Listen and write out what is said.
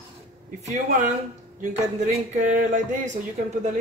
If you want, you can drink like this, or you can put a